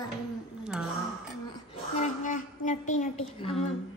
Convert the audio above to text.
ഇങ്ങനെ ഇങ്ങനെ ഞൊട്ടി ഞൊട്ടി.